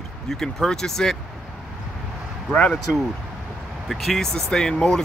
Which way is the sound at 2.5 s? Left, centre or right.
Left.